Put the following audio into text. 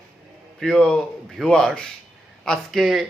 প্রিয় ভিউয়ার্স, আজকে